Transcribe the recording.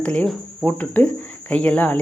போட்டுட்டு கையெல்லாம்.